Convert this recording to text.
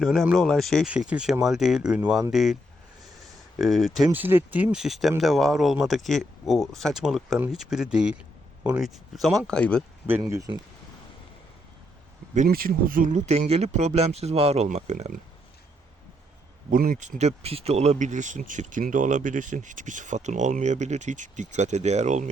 Önemli olan şey şekil şemal değil, ünvan değil. Temsil ettiğim sistemde var olmadaki o saçmalıkların hiçbiri değil. Onu hiç, zaman kaybı benim gözümde. Benim için huzurlu, dengeli, problemsiz var olmak önemli. Bunun içinde pis de olabilirsin, çirkin de olabilirsin, hiçbir sıfatın olmayabilir, hiç dikkate değer olmayabilir.